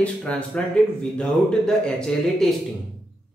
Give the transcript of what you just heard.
Is transplanted without the HLA testing.